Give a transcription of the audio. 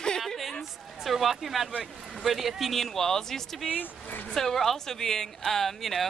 Athens, so we're walking around where the Athenian walls used to be. So we're also being, you know,